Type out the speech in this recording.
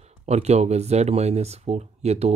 और क्या होगा z minus 4, ये तो।